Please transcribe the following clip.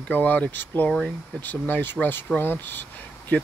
Go out exploring, hit some nice restaurants, get